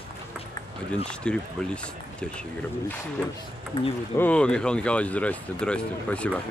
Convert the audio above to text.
1-4, блестящая игра, блестящая. О, Михаил Николаевич, здрасте, здрасте, спасибо.